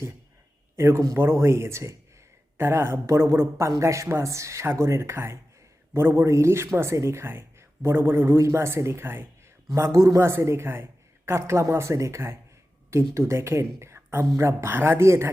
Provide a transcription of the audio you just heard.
এরকম বড় হয়ে গেছে। তারা বড় বড় পাঙ্গাস মাছ সাগরের খায়, বড় বড় ইলিশ মাছ এনে খায়, বড় বড় রুই মাছ এনে খায়, মাগুর মাছ এনে খায়, কাতলা মাছ এনে খায়। কিন্তু দেখেন, আমরা ভাড়া দিয়ে থাকি।